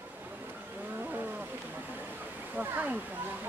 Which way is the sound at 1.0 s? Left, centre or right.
Right.